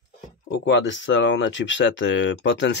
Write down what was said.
Układy scalone, chipsety, potencjalne.